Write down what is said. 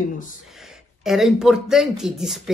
Era importante.